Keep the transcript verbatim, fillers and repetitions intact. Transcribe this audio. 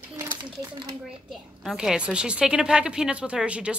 Peanuts in case I'm hungry at dance. Okay, so she's taking a pack of peanuts with her. She just